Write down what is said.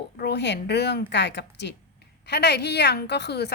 รู้เห็นเรื่องกายกับจิต ท่านใดที่ยังก็คือ